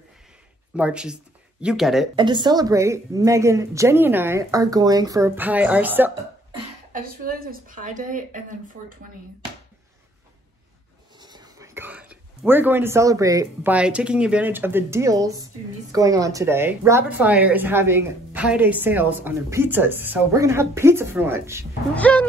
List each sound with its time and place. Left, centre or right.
0.7 s speech: centre
2.1 s a woman's voice: centre
6.9 s speech: right
11.1 s a woman's voice: centre
21.9 s speech: centre